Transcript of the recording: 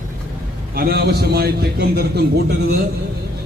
അനാവശ്യമായി തിക്കും തിരക്കും കൂട്ടരുത്.